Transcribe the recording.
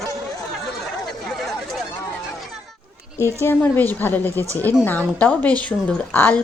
একে আমার বেশ ভালো লেগেছে, এর নামটাও বেশ সুন্দর, আল।